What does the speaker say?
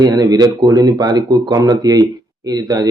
અને વિરાટ કોહલીની પારી કોઈ કામ નથી આવી. એ રીતે આજે.